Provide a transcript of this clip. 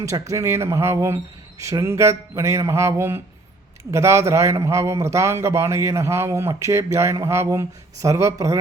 சக்ரிணே நமஹ. ஓம் ஸ்ருங்கத்வனே நமஹ. ஓம் கதாதராய நமஹ. ஓம் ரதாங்கபாணயே நமஹ. ஓம் அக்ஷேப்யாய நமஹ. ஓம் சர்வப்பிரஹரண.